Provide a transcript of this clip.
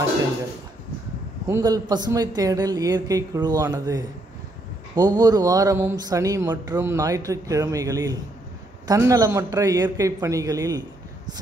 வணக்கங்கள். உங்கள் பசுமை தேடல் இயற்கை குழுவானது ஒவ்வொரு வாரமும் சனி மற்றும் ஞாயிற்றுக்கிழமைகளில் தன்னலமற்ற இயற்கை பணிகளில்.